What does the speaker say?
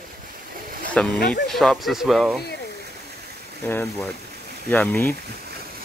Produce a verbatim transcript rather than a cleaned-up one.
Some meat shops as well. And what? Yeah, meat.